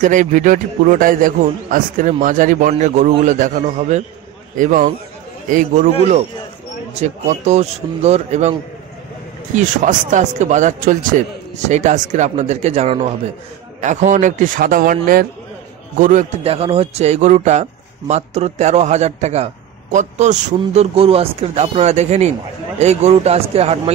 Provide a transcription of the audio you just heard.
আজকের এই ভিডিওটি পুরোটাই দেখুন। আজকের মাঝারি বর্ণের গরুগুলো দেখানো হবে এবং এই গরুগুলো যে কত সুন্দর এবং কি সস্তা আজকে বাজার চলছে সেইটা আজকের আপনাদেরকে জানানো হবে। এখন একটি সাদা বর্ণের গরু একটি দেখানো হচ্ছে। এই গরুটা মাত্র 13,000 টাকা। কত সুন্দর গরু আজকের আপনারা দেখে নিন। এই গরুটা আজকে হাটমালিক।